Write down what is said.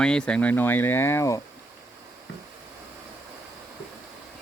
แสงน้อยๆแล้ว